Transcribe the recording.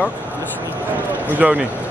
Lust ik niet. Hoezo niet?